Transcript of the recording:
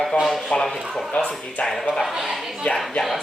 ก็พอเราเห็นผลก็รู้สึกดีใจแล้วก็แบบอยากรัก